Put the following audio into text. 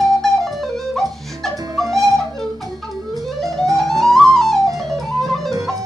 (no speech)